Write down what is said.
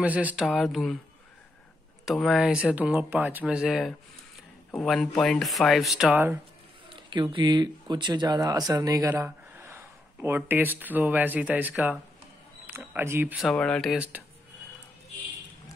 में से स्टार दूँ तो मैं इसे दूंगा 5 में से 1.5 स्टार, क्योंकि कुछ ज़्यादा असर नहीं करा और टेस्ट तो वैसे ही था इसका, अजीब सा बड़ा टेस्ट।